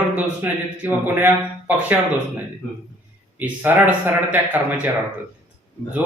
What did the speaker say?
दोष नाही देत किंवा कोण्या पक्षावर दोष नाही देत. मी सरळ सरळ त्या कर्मचाऱ्यावर दोष देतो. जो.